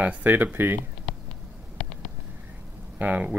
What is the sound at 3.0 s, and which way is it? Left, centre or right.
Speech, right.